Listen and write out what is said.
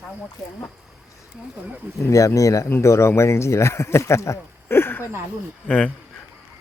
ขาวหัวแข็งเนาะ แบบนี้แหละมันโดดออกมาจังซี่ละ ต้องไปหนารุ่น เออ